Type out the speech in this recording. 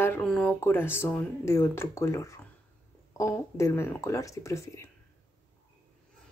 Un nuevo corazón de otro color o del mismo color si prefieren.